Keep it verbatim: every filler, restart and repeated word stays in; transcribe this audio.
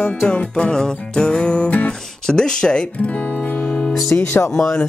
So this shape, C sharp minor,